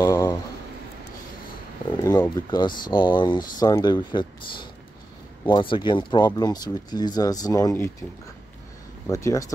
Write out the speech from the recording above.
You know, because on Sunday we had once again problems with Liza's non-eating. But yesterday